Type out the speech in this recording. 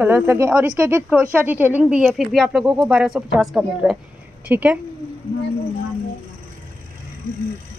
Colours लगे और इसके गिर्द क्रोशिया डिटेलिंग भी है, फिर भी आप लोगों को 1250 का मिल रहा है, ठीक है।